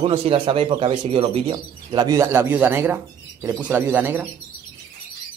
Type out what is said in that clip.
Algunos sí la sabéis porque habéis seguido los vídeos de la viuda negra, que le puso la viuda negra.